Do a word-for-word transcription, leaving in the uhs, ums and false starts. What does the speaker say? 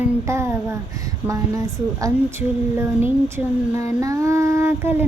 అంటావా, మనసు అంచుల్లో నించున్న నా కల.